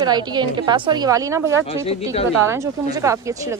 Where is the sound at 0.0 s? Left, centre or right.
Centre.